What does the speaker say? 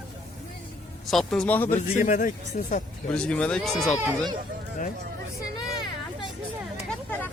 Sotdingizmi axir bir? 120'dan ikkisini sotdik. 120 dan ikkisini sotdingiz, a? Ha?